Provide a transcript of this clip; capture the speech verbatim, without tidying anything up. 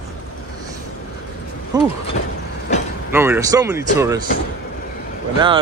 Whew. Normally there's so many tourists, but now.